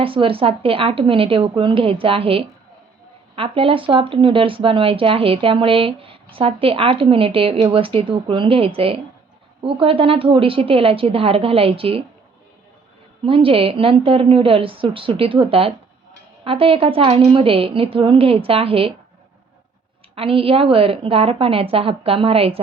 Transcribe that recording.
गॅसवर 7 ते 8 मिनिटे उकळून घ्यायचं आहे. आपल्याला सॉफ्ट नूडल्स बनवायचे आहे, त्यामुळे 7 ते 8 मिनिटे व्यवस्थित उकळून घ्यायचं आहे. उकळताना थोडीशी तेलाची धार घालायची, म्हणजे नंतर नूडल्स सुटसुटीत होतात. आता एका चाळणीमध्ये निथळून घ्यायचं आहे आणि यावर गार पाण्याचा हपका मारायचा.